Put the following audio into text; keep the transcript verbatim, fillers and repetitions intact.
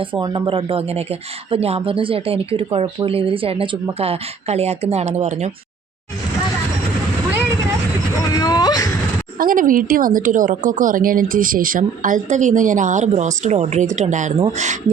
Phone നമ്പറുണ്ടോ അങ്ങനെയൊക്കെ. അപ്പോൾ ഞാൻ പറഞ്ഞു, ചേട്ടാ എനിക്കൊരു കുഴപ്പമില്ല, ഇവർ ചേട്ടനെ ചുമ്മാ കളിയാക്കുന്നതാണെന്ന് പറഞ്ഞു. അങ്ങനെ വീട്ടിൽ വന്നിട്ടൊരു ഉറക്കമൊക്കെ ഉറങ്ങി എണീറ്റതിന് ശേഷം അൽത്തവിന്ന് ഞാൻ ആറ് ബ്രോസ്റ്റഡ് ഓർഡർ ചെയ്തിട്ടുണ്ടായിരുന്നു.